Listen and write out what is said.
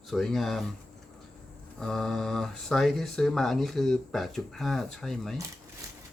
สวยงาม ไซส์ที่ซื้อมาอันนี้คือ 8.5 ใช่ไหม